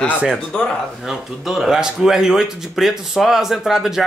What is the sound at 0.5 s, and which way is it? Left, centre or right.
Speech, centre.